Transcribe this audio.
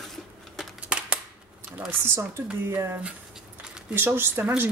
Alors ici, ce sont toutes des choses justement que j'ai